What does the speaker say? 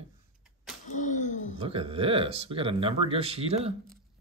Look at this. We got a numbered Yoshida.